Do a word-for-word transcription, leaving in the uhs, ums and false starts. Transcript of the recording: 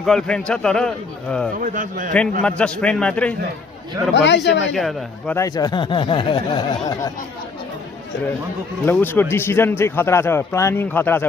Girlfriend छ तर फ्रेन्डमा just friend मात्रै, तर भविष्यमा के बधाई छ। ल उसको डिसिजन चाहिँ खतरा छ, प्लानिङ खतरा छ।